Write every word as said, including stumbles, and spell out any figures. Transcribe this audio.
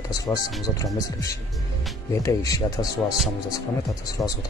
ათას რვაას სამოცდათვრამეტ წლებში, ვეტეიში ათას რვაას სამოცდაცხრამეტ ათას რვაას.